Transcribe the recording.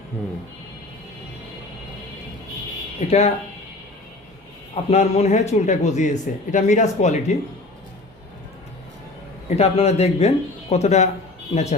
এটা আপনার মনে হয় চুলটা গজিয়েছে। এটা মিরাজ কোয়ালিটি। এটা আপনারা দেখবেন কতটা ন্যাচারাল।